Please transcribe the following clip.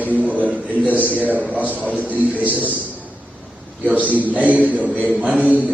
You, our elders here have crossed all the three phases. You have seen life, you have made money, you